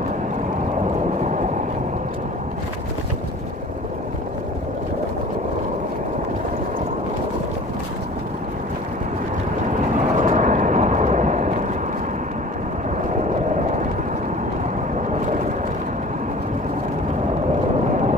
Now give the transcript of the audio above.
(no speech)